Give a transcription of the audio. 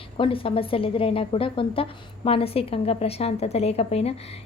కొన్ని సమస్యలు ఎదురైనా కూడా కొంత మానసికంగా ప్రశాంతత లేకపోయినా.